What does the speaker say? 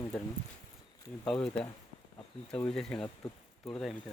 मित्रांनो, तुम्ही पाहू शकता, आपण चवळीच्या शेंगा तोडत आहे मित्रांनो.